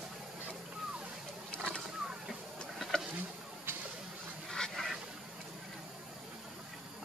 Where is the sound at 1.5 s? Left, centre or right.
Centre.